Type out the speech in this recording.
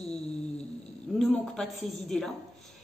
ne manque pas de ces idées-là.